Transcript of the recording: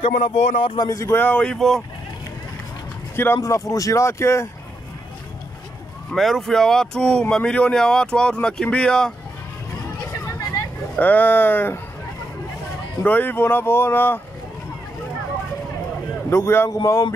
Kama unavyoona watu na mizigo yao hivyo, kila mtu na furushi lake, maelfu ya watu, mamilioni ya watu hao tunakimbia. Ndio hivyo unavyoona ndugu yangu Maombi.